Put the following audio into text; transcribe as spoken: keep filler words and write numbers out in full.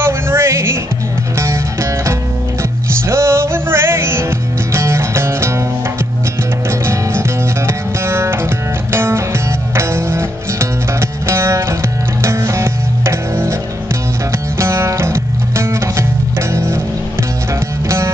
And rain, snow and rain.